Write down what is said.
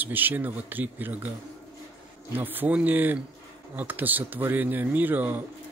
Священного «Три пирога». На фоне акта сотворения мира.